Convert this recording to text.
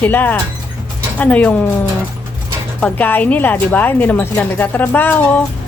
Sila? Ano yung pagkain nila, di ba? Hindi naman sila nagtatrabaho.